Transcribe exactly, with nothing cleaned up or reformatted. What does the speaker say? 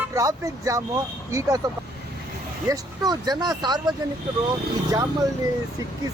Traffic jam ಈಗ ಸ್ವಲ್ಪ ಎಷ್ಟು ಜನ ಸಾರ್ವಜನಿಕರು ಈ ಜಾಮಲ್ಲಿ ಸಿಕ್ಕಿ.